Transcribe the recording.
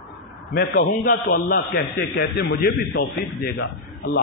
मैं कहूंगा तो अल्लाह कहते कहते मुझे भी तौफीक देगा। अल्लाह।